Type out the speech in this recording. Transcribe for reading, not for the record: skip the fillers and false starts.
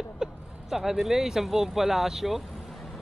Sa kanila, isang buong palasyo.